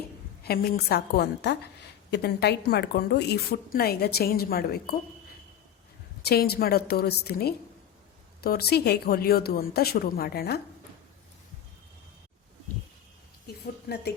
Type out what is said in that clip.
Hemming ಸಾಕು ಅಂತ. ಇದನ್ನು ಟೈಟ್ ಮಾಡಿಕೊಂಡು ಈ ಫುಟ್ನ ಈಗ ಚೇಂಜ್ ಮಾಡಬೇಕು. ಚೇಂಜ್ ಮಾಡೋದು ತೋರಿಸ್ತೀನಿ. ತೋರಿಸಿ ಹೇಗೆ ಹೊಲಿಯೋದು ಅಂತ ಶುರು ಮಾಡೋಣ. ಈ ಫುಟ್ನ.